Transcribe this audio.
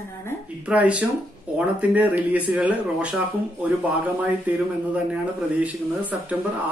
ഇപ്രാവശ്യം ഓണത്തിന്റെ റിലീസുകളിൽ റോഷാക്കും ഒരു ഭാഗമായി തീരും എന്ന് തന്നെയാണ് പ്രതീക്ഷിക്കുന്നത്. സെപ്റ്റംബർ